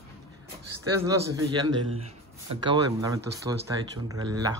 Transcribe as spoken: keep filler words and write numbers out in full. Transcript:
Si ustedes no se fijan, del... acabo de mudarme, entonces todo está hecho un relajo.